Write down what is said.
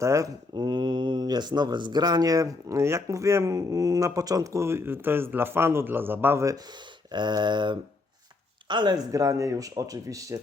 Jest nowe zgranie. Jak mówiłem na początku, to jest dla fanu, dla zabawy. Ale zgranie już oczywiście.